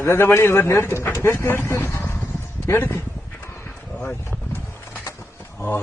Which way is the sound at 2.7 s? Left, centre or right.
Left.